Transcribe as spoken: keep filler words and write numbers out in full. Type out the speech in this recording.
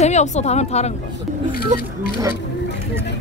재미없어. 다른 다른 거.